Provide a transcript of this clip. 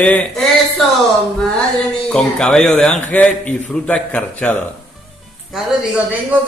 Eso, madre mía. Con cabello de ángel y fruta escarchada. Claro, digo, tengo.